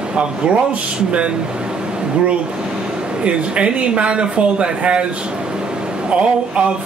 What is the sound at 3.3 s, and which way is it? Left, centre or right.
Speech, right.